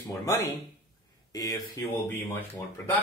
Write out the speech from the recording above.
More money, if he will be much more productive.